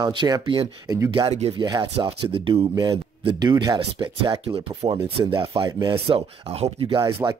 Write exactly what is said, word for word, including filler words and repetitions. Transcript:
Champion, and you got to give your hats off to the dude, man. The dude had a spectacular performance in that fight, man. So I hope you guys like